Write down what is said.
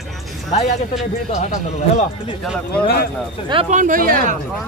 भाई आगे से नहीं भीड़ को हटा चलो। चलो। ए पवन भैया।